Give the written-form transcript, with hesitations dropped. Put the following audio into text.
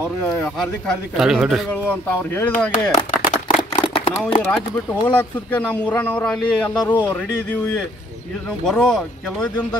ಅವ್ರಿಗೆ ಹಾರ್ದಿಕ ಹಾರ್ದಿಕ ಅಭಿನಂದನೆಗಳು ಅಂತ ಅವ್ರು ಹೇಳಿದ ಹಾಗೆ ನಾವು ಈ ರಾಜ್ಯ ಬಿಟ್ಟು ಹೋಗ್ಲಾಕ್ಸೋದಕ್ಕೆ ನಮ್ಮ ಊರನವರಲ್ಲಿ ಎಲ್ಲರೂ ರೆಡಿ ಇದೀವಿ. ಇದು ಬರೋ ಕೆಲವೇ ದಿನದಲ್ಲಿ.